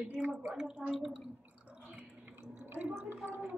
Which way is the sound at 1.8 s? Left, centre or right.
Right.